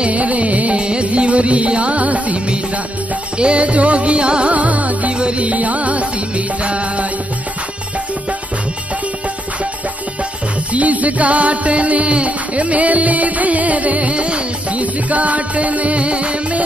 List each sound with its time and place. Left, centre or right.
0.0 s music: right
10.7 s music: right